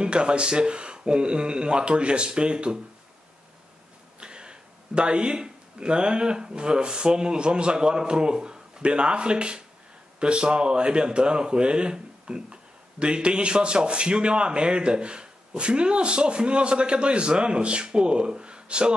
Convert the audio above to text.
Nunca vai ser um ator de respeito. Daí, né, vamos agora pro Ben Affleck, o pessoal arrebentando com ele. Tem gente falando assim, ó, o filme é uma merda. O filme não lançou, o filme lançou daqui a 2 anos. Tipo, sei lá.